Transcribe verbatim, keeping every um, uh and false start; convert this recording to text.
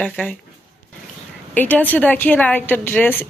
টাকায়। এটা আছে দেখেন আরেকটা ড্রেস।